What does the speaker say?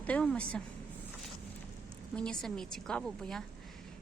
Дивимося. Мені самі цікаво, бо я